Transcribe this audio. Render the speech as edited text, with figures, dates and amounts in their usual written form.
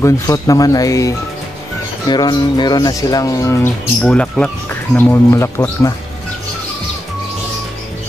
Dragon fruit naman ay meron na silang bulaklak, namumulaklak na.